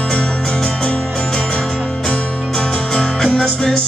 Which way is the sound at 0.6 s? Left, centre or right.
Centre.